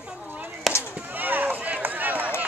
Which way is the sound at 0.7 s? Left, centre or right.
Centre.